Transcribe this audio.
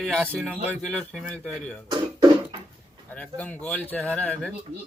80-90 কিলোর ফিমেল তৈরি হবে। আর একদম গোল চেহারা এদের।